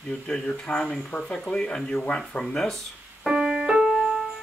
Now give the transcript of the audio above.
You did your timing perfectly, and you went from this.